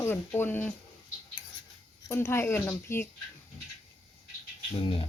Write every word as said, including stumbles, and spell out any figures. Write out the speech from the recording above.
เอิ้นป่น คนไทยเอิ้นน้ำพริก เบิ่งเนื้อ